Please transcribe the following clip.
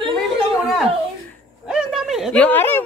Pumili ka muna. Ay, ang dami. Ito, Yung aray.